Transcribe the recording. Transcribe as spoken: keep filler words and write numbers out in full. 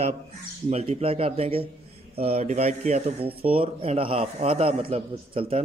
आप मल्टीप्लाई कर देंगे, डिवाइड किया तो वो four and half, आधा मतलब चलता है।